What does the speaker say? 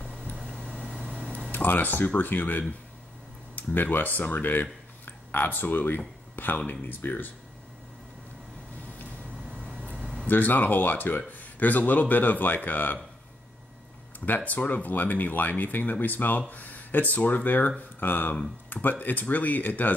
On a super humid Midwest summer day, absolutely pounding these beers. There's not a whole lot to it. There's a little bit of like that sort of lemony limey thing that we smelled. It's sort of there, but it's really, it does.